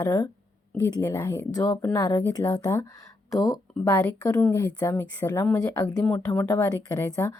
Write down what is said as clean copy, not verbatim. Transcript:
नारळ घेतलेला आहे. जो आपण नारळ घेतला होता तो बारीक करून घ्यायचा मिक्सरला, म्हणजे अगदी मोठा मोठा बारीक करायचा.